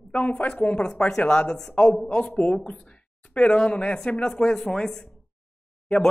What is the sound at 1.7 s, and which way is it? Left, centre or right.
Speech, left.